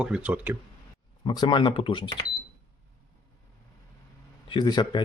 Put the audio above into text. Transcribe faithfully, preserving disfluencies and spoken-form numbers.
відсотків. Максимальна потужність шістдесят п'ять.